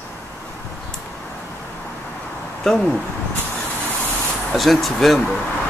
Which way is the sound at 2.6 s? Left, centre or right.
Centre.